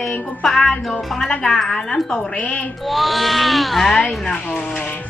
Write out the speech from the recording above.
Kung paano pangalagaan ang tore. Wow! Ay, nako.